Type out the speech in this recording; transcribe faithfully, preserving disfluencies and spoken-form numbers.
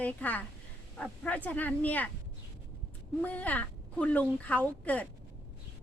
ยค่ะ เพราะฉะนั้นเนี่ย เมื่อคุณลุงเขาเกิด